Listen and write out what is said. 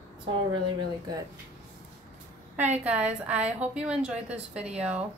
It's all really, really good. Alright guys, I hope you enjoyed this video.